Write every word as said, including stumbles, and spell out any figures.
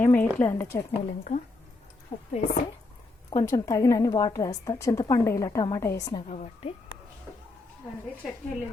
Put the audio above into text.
ఏం వేయట్లేదండి చట్నీలు. ఇంకా ఉప్పు వేసి కొంచెం తగినన్ని వాటర్ వేస్తా. చింతపండు ఇలా టమాటా వేసిన కాబట్టి. అండి చట్నీలు.